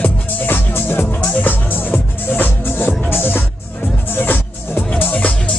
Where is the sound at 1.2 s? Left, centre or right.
Left.